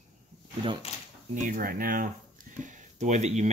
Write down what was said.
We don't need right now. The way that you